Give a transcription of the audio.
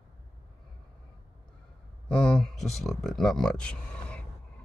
Just a little bit, not much.